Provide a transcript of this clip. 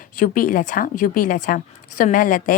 ယူပိလချောင်း ယူပိလချောင်း စွတ်မဲလက်တဲ့။